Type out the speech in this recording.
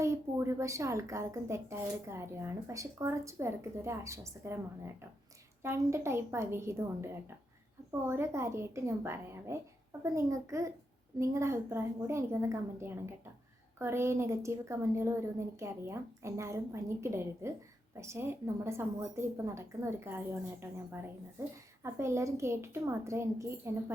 ഈ ഭൂരിപക്ഷം ആൾക്കാർക്കും തെറ്റായൊരു കാര്യമാണ്. പക്ഷെ കുറച്ച് പേർക്ക് ഇതൊരു ആശ്വാസകരമാണ് കേട്ടോ. രണ്ട് ടൈപ്പ് അവിഹിതമുണ്ട് കേട്ടോ. അപ്പോൾ ഓരോ കാര്യമായിട്ട് ഞാൻ പറയാവേ. അപ്പോൾ നിങ്ങൾക്ക് നിങ്ങളുടെ അഭിപ്രായം കൂടി എനിക്കൊന്ന് കമൻറ്റ് ചെയ്യണം കേട്ടോ. കുറേ നെഗറ്റീവ് കമൻറ്റുകൾ വരുമെന്ന് എനിക്കറിയാം, എന്നാരും പഞ്ഞിക്കിടരുത്. പക്ഷേ നമ്മുടെ സമൂഹത്തിൽ ഇപ്പോൾ നടക്കുന്ന ഒരു കാര്യമാണ് കേട്ടോ ഞാൻ പറയുന്നത്. അപ്പോൾ എല്ലാവരും കേട്ടിട്ട് മാത്രമേ എനിക്ക് എന്നെ.